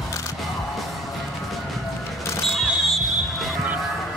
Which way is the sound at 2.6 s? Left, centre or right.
Centre.